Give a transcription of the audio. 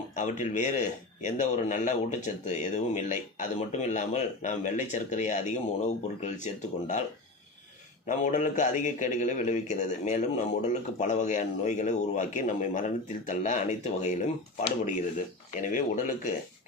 அவற்றில் வேறு எந்த ஒரு நல்ல ஊட்டச்சத்து எதுவும் இல்லை. அது மட்டும் இல்லாமல் நாம் வெள்ளை சர்க்கரையை அதிகம் உணவுப் பொருட்களில் சேர்த்து கொண்டால் நம் உடலுக்கு அதிக கேடுகளை விளைவிக்கிறது. மேலும் நம் உடலுக்கு பல வகையான நோய்களை உருவாக்கி நம்மை மரணத்தில் தள்ள அனைத்து வகையிலும் பாடுபடுகிறது. எனவே உடலுக்கு